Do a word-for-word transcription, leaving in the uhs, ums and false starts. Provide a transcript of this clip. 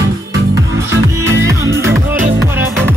দিয়ে অন্ধ ঘরে পরাবো।